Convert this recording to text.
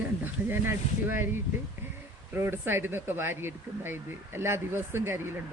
കണ്ടോ, ഞാൻ അടിച്ചു വാരിയിട്ട് റോഡ് സൈഡിൽ നിന്നൊക്കെ വാരിയെടുക്കുന്ന ഇത് എല്ലാ ദിവസവും കരിയിലുണ്ട്.